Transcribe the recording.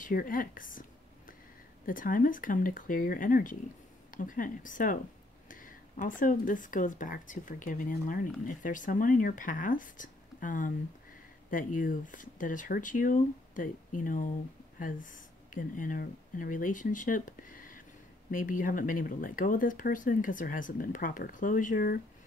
Your ex. The time has come to clear your energy. Okay, so also this goes back to forgiving and learning. If there's someone in your past that has hurt you, that, you know, has in a relationship, maybe you haven't been able to let go of this person because there hasn't been proper closure.